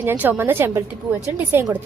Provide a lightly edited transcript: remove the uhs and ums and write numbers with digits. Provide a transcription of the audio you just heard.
ഞാൻ ചുമന്ന ചെമ്പരത്തി പൂ വെച്ചും ഡിസൈൻ കൊടുത്തു.